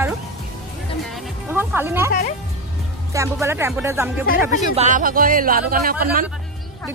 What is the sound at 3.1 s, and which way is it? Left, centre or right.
Speech, centre.